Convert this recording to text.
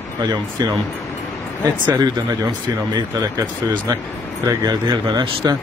Nagyon finom, egyszerű, de nagyon finom ételeket főznek reggel, délben, este.